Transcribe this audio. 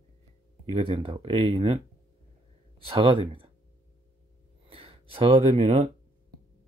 2가 된다고. A는 4가 됩니다. 4가 되면은